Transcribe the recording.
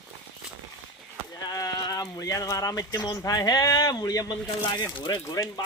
મૂળિયાના વારામાં જ કેમ આમ થાય હે? મૂળિયા મન કર લાગે ઘોરે ઘોરે ને.